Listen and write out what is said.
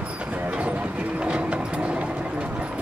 Var det så lang tid?